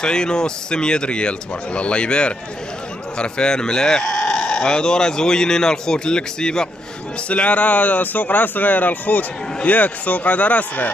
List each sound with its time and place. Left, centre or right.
0.0 s a man's voice: centre
7.2 s speech: left